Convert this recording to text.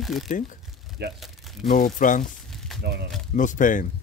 You think? Yes. No France? No. No Spain?